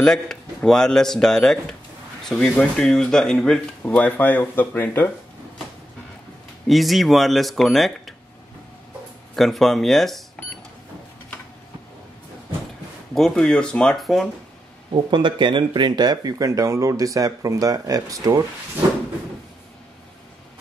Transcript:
Select wireless direct. So we are going to use the inbuilt Wi-Fi of the printer. Easy wireless connect. Confirm yes. Go to your smartphone. Open the Canon Print app. You can download this app from the App Store.